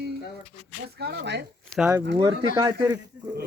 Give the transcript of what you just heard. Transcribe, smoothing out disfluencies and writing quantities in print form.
साहेब, वरती काहीतरी.